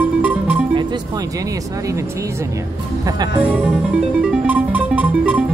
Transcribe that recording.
At this point, Jenny, it's not even teasing you.